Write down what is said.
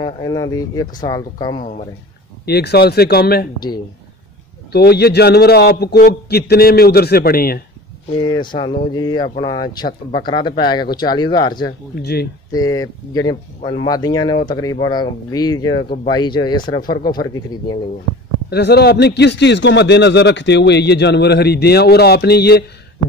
ایہناں دی 1 سال توں کم عمر ہے۔ 1 سال سے کم ہے؟ جی۔ تو یہ جانور آپ کو کتنے میں ادھر سے پڑے ہیں؟ ایہہ سانوں جی اپنا چھت بکرا تے پے گیا کوئی 40,000 چ۔ جی۔ تے جیہڑیاں مادیاں نیں اوہ تقریباً 20 چ، کوئی 22 چ، اس طرح فرقو فرقی خریدیاں گئیاں۔ اچھا سر، آپ نے کس چیز کو مد نظر رکھتے ہوئے یہ جانور خریدے ہیں اور آپ نے یہ